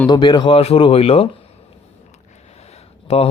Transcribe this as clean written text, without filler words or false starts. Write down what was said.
বের হওয়া শুরু হইল।